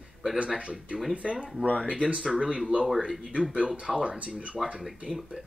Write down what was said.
but it doesn't actually do anything. Right. It begins to really lower it. You do build tolerance even just watching the game a bit.